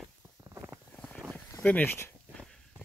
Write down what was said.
Finished.